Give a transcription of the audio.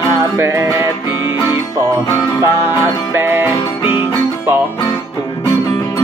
Pe, pi, po, pa, pe, pi, po, pu.